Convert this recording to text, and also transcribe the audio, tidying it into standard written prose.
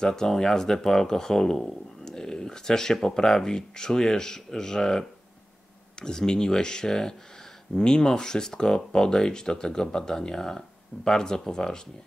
Za tą jazdę po alkoholu, chcesz się poprawić, czujesz, że zmieniłeś się, mimo wszystko podejdź do tego badania bardzo poważnie.